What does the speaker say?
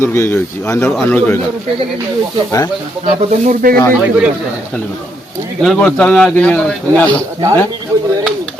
റുപ്യ ചോദിച്ചു. എന്നോട് ചോദിക്കാം. 41 റുപ്യ. നിങ്ങൾ കൊടുത്താൽ?